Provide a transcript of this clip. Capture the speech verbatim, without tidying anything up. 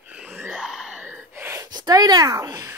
Stay down.